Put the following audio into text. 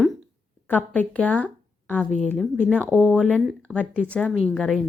കപ്പയ്ക്ക അവിയലും പിന്നെ ഓലൻ വറ്റിച്ച മീൻകറിയുണ്ട്.